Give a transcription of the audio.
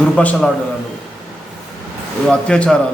దుర్భాషలాడడాలు, అత్యాచారాలు.